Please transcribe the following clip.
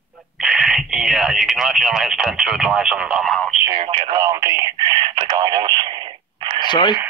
Yeah, you can imagine I'm hesitant to advise on how to get around the guidance. Sorry?